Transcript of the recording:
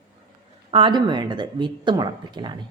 ആദ്യം വേണ്ടത് വിത്ത് മുളപ്പിക്കലാണ്.